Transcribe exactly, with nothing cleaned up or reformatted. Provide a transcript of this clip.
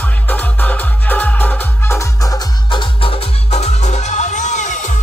(no speech)